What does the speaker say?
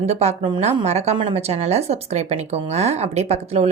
வந்து பார்க்கணும்னா மறக்காமல் நம்ம சேனலை சப்ஸ்கிரைப் பண்ணிக்கோங்க. அப்படியே பக்கத்தில் உள்ள